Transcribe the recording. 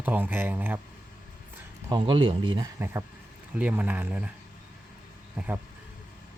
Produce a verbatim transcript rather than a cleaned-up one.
ทองแพงนะครับ ทองก็เหลืองดีนะนะครับเขาเรียกมานานแล้วนะ นะครับ